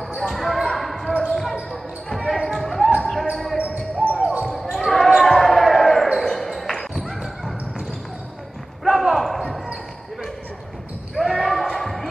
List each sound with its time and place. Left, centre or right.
0.3 s basketball bounce: centre
4.2 s basketball bounce: right
4.7 s basketball bounce: centre
8.8 s basketball bounce: centre
11.3 s basketball bounce: centre